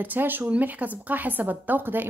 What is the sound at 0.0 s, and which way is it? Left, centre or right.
Speech, right.